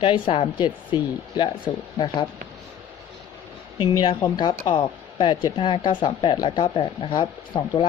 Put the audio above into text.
ได้3 7 4 และ0นะครับ1มีนาคมครับออก8 7 5 9 3 8 และ98นะครับ2ตัว